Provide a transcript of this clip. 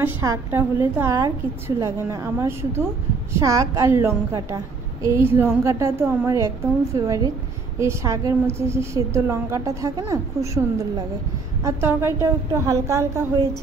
শাকটা হলে তো আর কিচ্ছু লাগে না, আমার শুধু শাক আর লঙ্কাটা। এই লঙ্কাটা তো আমার একদম ফেভারিট। এই শাকের মধ্যে যে সেদ্ধ লঙ্কাটা থাকে না, খুব সুন্দর লাগে। আর তরকারিটাও একটু হালকা হালকা হয়েছে।